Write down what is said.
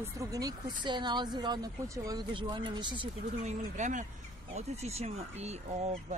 U Struganiku se nalazi rodna kuća Vojvode Živojina Mišića. Ako budemo imali vremena, otići ćemo i